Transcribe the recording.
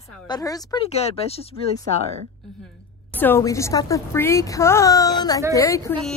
But hers is pretty good, but it's just really sour. So we just got the free cone at Dairy Queen.